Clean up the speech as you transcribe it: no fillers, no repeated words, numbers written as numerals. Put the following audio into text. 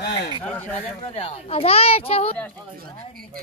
ادا اچھا۔